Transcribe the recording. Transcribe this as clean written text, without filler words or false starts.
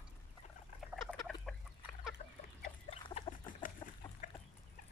(no speech)